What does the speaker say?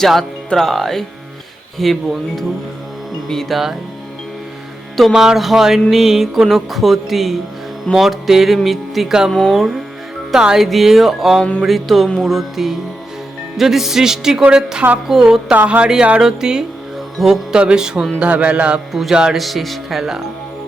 যাত্রায়। হে বন্ধু বিদায়। তোমার হয়নি কোনো ক্ষতি, মর্তের মৃত্তিকা মোর, তাই দিয়ে অমৃত মূরতি। যদি সৃষ্টি করে থাকো তাহারই আরতি, হোক তবে সন্ধ্যাবেলা পূজার শেষ খেলা।